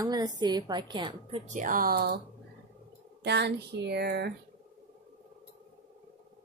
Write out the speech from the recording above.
I'm going to see if I can't put you all down here.